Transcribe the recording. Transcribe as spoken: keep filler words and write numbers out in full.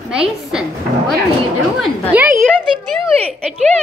Mason, what are you doing, buddy? Yeah, you have to do it again.